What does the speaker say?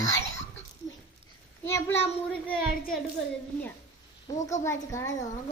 നീ എപ്പോഴാ മുറുക്ക് അടിച്ചെടുക്കുള്ളൂ? പിന്നെ മൂക്കം മാറ്റി കാണാതെ.